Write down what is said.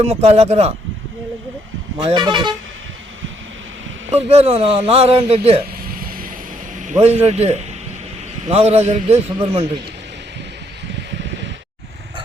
3/4 ఎకరా మా అబ్బకి. పేరు నారాయణ రెడ్డి, గోవింద రెడ్డి, నాగరాజరెడ్డి, సుబ్రహ్మణ్య రెడ్డి.